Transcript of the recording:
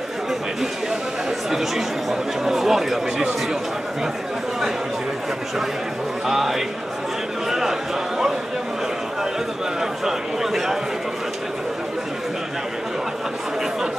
Chiedo scusa, ma facciamo fuori la benedizione. Qui diventiamo sempre. Ah, ecco.